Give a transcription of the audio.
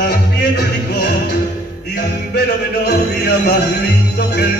También un licor y un velo de novia más lindo que el